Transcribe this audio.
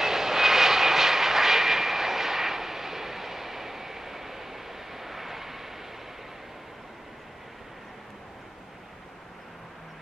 (no speech)